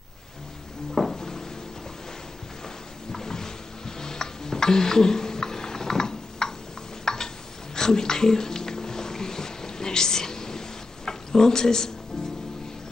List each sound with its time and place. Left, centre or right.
1.1 s cupboard open or close: centre
3.1 s music: centre
7.1 s a sound: centre
11.1 s speech: centre